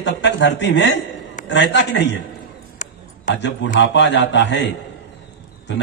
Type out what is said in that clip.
तब तक धरती में रहता कि नहीं है। और जब बुढ़ापा जाता है तो।